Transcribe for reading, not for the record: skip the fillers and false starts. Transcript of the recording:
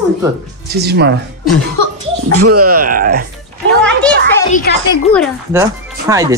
Tot. Ce zici, mama? Bă! Nu atins Erika pe gură. Da? Haide.